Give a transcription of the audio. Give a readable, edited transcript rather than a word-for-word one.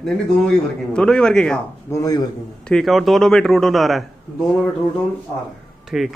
नहीं, दोनों की वर्किंग है। दोनों की वर्किंग है? हाँ, दोनों की वर्किंग है। ठीक है, और दोनों में ट्रू टोन आ रहा है? दोनों में ट्रू टोन आ रहा है। ठीक।